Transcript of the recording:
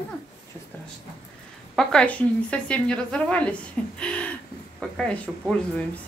Ничего страшного. Пока еще не совсем не разорвались. Пока еще пользуемся.